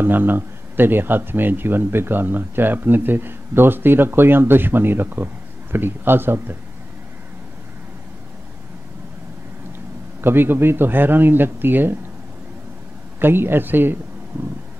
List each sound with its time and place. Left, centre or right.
0.0 s speech: right
10.2 s speech: right
13.2 s speech: right